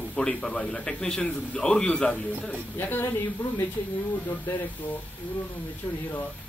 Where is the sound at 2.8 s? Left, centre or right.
Left.